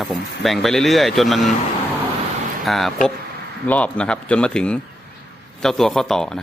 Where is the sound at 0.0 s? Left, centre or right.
Centre.